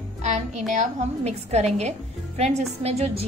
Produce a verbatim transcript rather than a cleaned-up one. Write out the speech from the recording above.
And इन्हें अब हम मिक्स करेंगे। फ्रेंड्स, इसमें जो